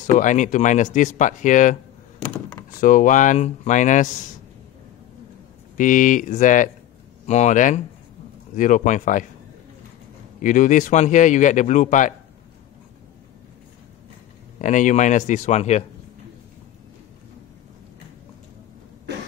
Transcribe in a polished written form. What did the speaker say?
So I need to minus this part here. So 1 minus PZ more than 0.5. You do this one here, you get the blue part. And then you minus this one here.